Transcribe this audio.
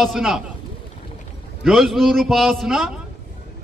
Pahasına, göz nuru pahasına.